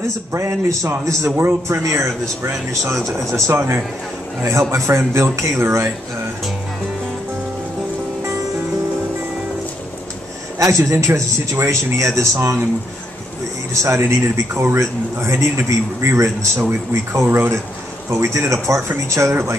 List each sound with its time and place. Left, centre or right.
0.3 s a man's voice: right
3.4 s a man's voice: right
10.6 s a man's voice: right
13.8 s a man's voice: right